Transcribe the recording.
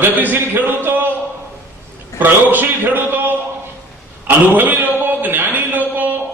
પ્રગતિશીલ ખેડૂતો, પ્રયોગશીલ ખેડૂતો, અનુભવી લોકો, જ્ઞાની લોકો.